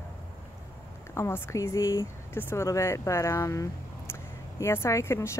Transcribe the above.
Almost queasy, just a little bit, but yeah, sorry I couldn't show.